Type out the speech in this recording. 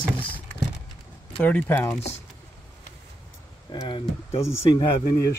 This is 30 pounds and doesn't seem to have any